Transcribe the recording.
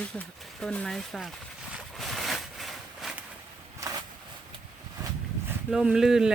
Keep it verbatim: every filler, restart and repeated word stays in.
ต้นไม้สัก ร่มรื่น